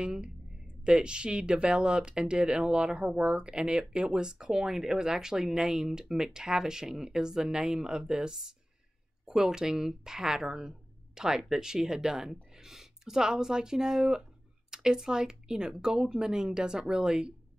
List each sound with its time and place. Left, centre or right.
0.0 s speech: right